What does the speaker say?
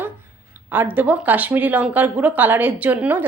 আর দেবো কাশ্মীরি লঙ্কার গুঁড়ো কালারের জন্য।